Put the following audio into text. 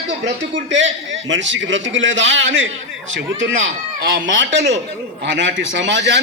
బ్రతుకుంటే మనిషికి బ్రతుకు లేదా అని చెబుతున్న ఆ మాటలు ఆనాటి సమాజాన్ని.